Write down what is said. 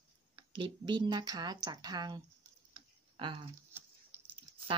ริบบิ้นนะคะจากทาง